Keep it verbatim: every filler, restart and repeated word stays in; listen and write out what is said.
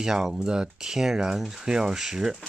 一下我们的天然黑曜石。